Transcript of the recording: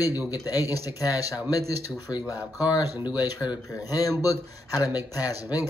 You'll get the 8 instant cash out methods, 2 free live cards, the New Age Credit Repair Handbook, how to make passive income.